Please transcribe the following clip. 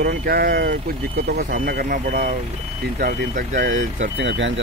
दौरान क्या कुछ दिक्कतों का सामना करना पड़ा? 3-4 दिन तक चाहे सर्चिंग अभियान।